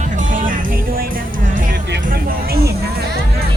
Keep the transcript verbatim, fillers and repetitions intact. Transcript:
ถังขยะให้ด้วยนะคะ ถ้ามองไม่เห็นนะคะตรงหน้า